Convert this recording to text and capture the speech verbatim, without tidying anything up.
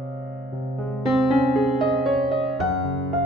(no speech)